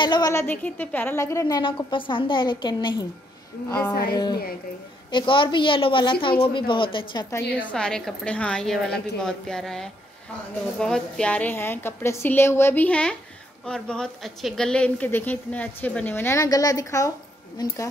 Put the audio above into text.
Yellow वाला देखिए इतने प्यारा लग रहा है, नैना को पसंद है लेकिन नहीं। और एक और भी येलो वाला था, वो भी बहुत अच्छा था। ये सारे कपड़े, हाँ ये वाला भी बहुत प्यारा है। तो बहुत प्यारे हैं कपड़े, सिले हुए भी हैं और बहुत अच्छे। गले इनके देखें इतने अच्छे बने हुए हैं। नैना गला दिखाओ इनका।